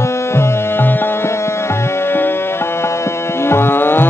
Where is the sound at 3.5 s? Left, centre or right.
Left.